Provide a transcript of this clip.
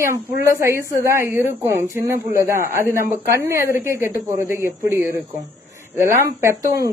என் புள்ள சைஸ் தான் இருக்கும், சின்ன புள்ளதான். அது நம்ம கண் எதிர்க்கே கெட்டு போறது எப்படி இருக்கும்? இதெல்லாம் பெத்தவங்க.